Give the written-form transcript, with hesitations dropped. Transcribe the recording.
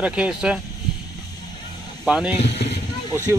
रखें, इससे पानी उसी।